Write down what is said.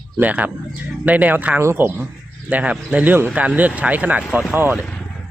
นะครับ ในแนวทางของผมนะครับ ในเรื่องของการเลือกใช้ขนาดคอท่อเนี่ย